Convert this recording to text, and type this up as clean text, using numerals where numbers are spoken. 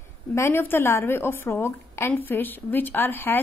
Many of the larvae of frog and fish which are hatched.